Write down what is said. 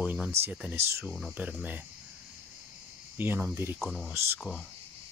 Voi non siete nessuno per me. Io non vi riconosco.